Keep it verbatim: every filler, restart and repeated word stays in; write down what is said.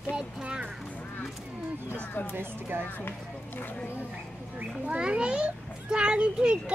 Get out. Just investigating. Why? Time to